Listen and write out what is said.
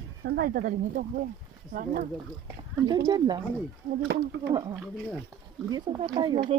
Saan tayo dadalhin ito, kuya? Wala na. Hanggang dyan lang. Dito na siguro. Oo. Dito na tayo.